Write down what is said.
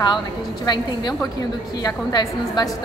Né, que a gente vai entender um pouquinho do que acontece nos bastidores.